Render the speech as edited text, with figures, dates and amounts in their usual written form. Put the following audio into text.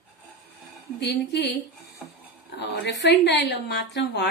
దీనికి refined oil మాత్రం.